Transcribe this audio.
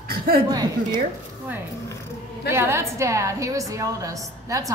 Wait. Here? Wait. Yeah, that's Dad. He was the oldest. That's